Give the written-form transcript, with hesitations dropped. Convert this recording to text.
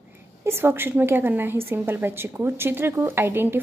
इस वर्कशीट में क्या करना है, सिंपल बच्चे को चित्र को आइडेंटिफाई।